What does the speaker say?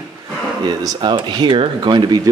Is out here going to be